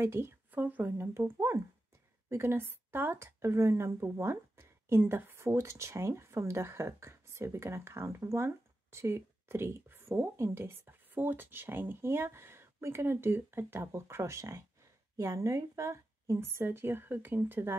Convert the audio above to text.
Ready for row number 1. We're going to start row number 1 in the fourth chain from the hook. So we're going to count 1, 2, 3, 4. In this fourth chain here, we're going to do a double crochet. Yarn over, insert your hook into that.